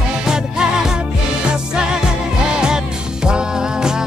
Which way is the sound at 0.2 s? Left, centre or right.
Centre.